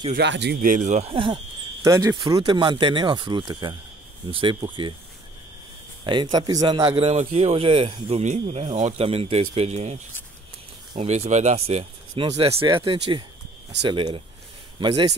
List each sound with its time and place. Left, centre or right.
0.1 s speech: right
6.3 s speech: centre